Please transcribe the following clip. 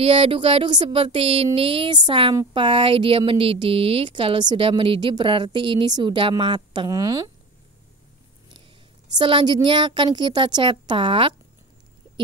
Diaduk-aduk seperti ini sampai dia mendidih. Kalau sudah mendidih berarti ini sudah mateng. Selanjutnya akan kita cetak.